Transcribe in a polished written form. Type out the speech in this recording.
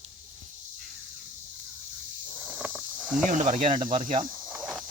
ഇനിയുണ്ട് പറിക്കാനായിട്ട്, പറിക്കാം.